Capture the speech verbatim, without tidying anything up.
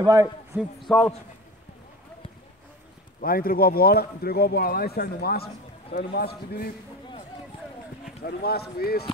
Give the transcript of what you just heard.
Vai, cinco saltos. Vai, entregou a bola, entregou a bola lá e sai no máximo. Sai no máximo, Federico. Sai no máximo, isso.